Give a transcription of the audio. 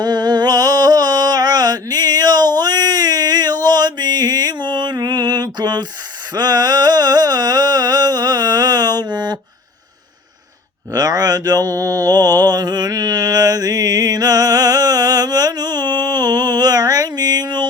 والضراء ليغيظ بهم الكفار. وعد الله الذين آمنوا وعملوا.